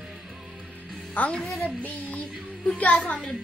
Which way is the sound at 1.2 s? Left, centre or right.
Left.